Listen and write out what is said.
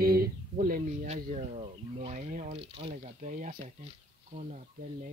Pour les nuages moyens, on les appelle, il y a certains qu'on appelle les